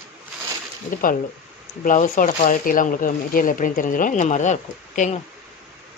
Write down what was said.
இது பல்லு. ப்ளவுஸோட குவாலிட்டியெலாம் உங்களுக்கு மெட்டீரியல் எப்படின்னு தெரிஞ்சிடும். இந்த மாதிரி தான் இருக்கும். ஓகேங்களா?